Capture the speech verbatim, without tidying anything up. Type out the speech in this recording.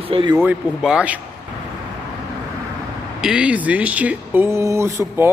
Inferior e por baixo. E existe o suporte.